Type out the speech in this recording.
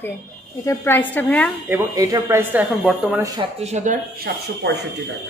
এটার প্রাইসটা ভাইয়া? এবং এটার প্রাইসটা এখন বর্তমানে 37,765 টাকা।